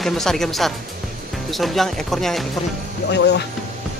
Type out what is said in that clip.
Ikan besar, ikan besar. Itu Bujang, ekornya, ekornya. Yo, yo, yo.